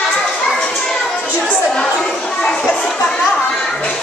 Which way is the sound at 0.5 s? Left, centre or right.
Centre.